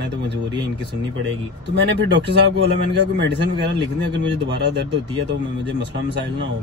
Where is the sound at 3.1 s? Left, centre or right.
Right.